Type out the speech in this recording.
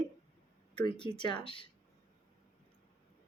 তুই কি চাস?